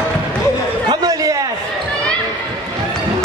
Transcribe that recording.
Kom nu, Elias!